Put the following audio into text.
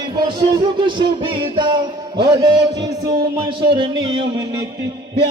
সুযোগ সুবিধা। ওরে কিছু মাইনষর নিয়ম নীতি।